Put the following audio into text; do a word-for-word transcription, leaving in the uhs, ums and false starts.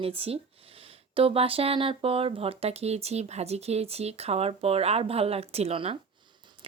এনেছি। তো বাসায় আনার পর ভর্তা খেয়েছি, ভাজি খেয়েছি, খাওয়ার পর আর ভাল লাগছিল না।